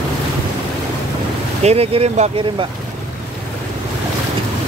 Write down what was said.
Kiri, kiri Mbak, kiri Mbak.